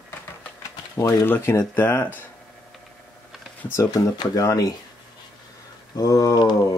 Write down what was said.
While you're looking at that, let's open the Pagani. Oh,